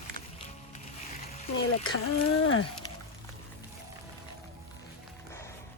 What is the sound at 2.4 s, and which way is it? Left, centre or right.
Speech, left.